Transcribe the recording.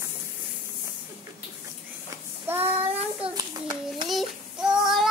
Tolong ke kiri, tolong.